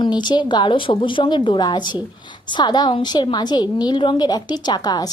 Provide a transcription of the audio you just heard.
নিচে গাঢ় সবুজ রঙের ডোরা আছে। সাদা অংশের মাঝে নীল রঙের একটি চাকা আছে।